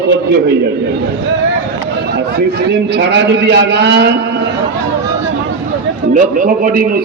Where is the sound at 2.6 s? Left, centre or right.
Right.